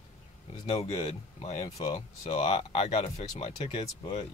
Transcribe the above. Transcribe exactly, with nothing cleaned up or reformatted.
It was no good, my info. So I, I gotta fix my tickets, but.